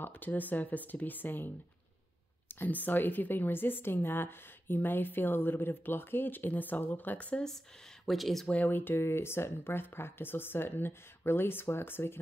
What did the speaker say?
Up to the surface to be seen. And so if you've been resisting that, you may feel a little bit of blockage in the solar plexus, which is where we do certain breath practice or certain release work so we can